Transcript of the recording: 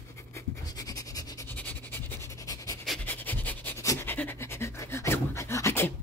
I can't.